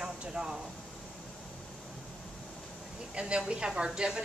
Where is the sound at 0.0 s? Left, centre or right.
Centre.